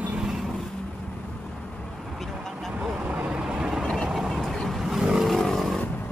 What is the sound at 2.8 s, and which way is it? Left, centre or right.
Vehicle, right.